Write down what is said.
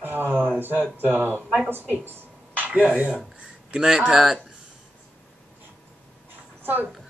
Is that Michael Speaks. Yeah. Good night, Pat. So.